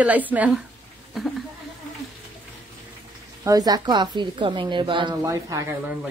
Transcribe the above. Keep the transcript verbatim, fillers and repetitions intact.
I smell. Oh, is that coffee coming there, bud? A life hack I learned like.